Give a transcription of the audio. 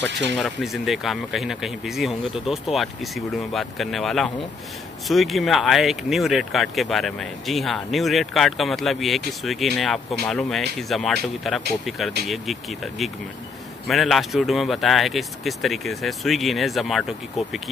अच्छे होंगे और अपनी ज़िंदगी काम में कहीं ना कहीं बिजी होंगे। तो दोस्तों आज इसी वीडियो में बात करने वाला हूँ स्विगी में आए एक new rate card के बारे में। जी हाँ, new rate card का मतलब ये है कि स्विगी ने, आपको मालूम है कि ज़ोमैटो की तरह कॉपी कर दी है गिग में। मैंने लास्ट वीडियो में बताया है कि किस तरीके से स्विगी ने ज़ोमैटो की कॉपी की।